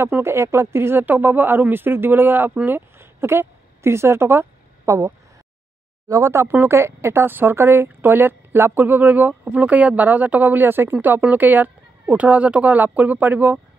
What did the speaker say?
আপোনালোকে 1,30,000 টকা পাব আৰু মিস্ত্ৰীক দিবলগীয়া আপোনালোকে 30,000 টকা পাব। লগতে আপোনালোকে এটা চৰকাৰী টয়লেট লাভ কৰিব পাৰিব। আপোনালোকে ইয়াত 12,000 টকা বুলি আছে, কিন্তু আপোনালোকে ইয়াত 18,000 টকা লাভ কৰিব পাৰিব।